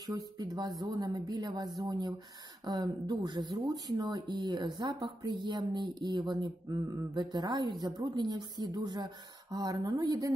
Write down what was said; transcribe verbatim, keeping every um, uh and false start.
Щось під вазонами, біля вазонів. Дуже зручно, і запах приємний, і вони витирають забруднення всі дуже гарно. Ну, єдине,